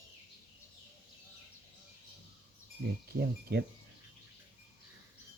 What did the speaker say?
เลขเคียง 7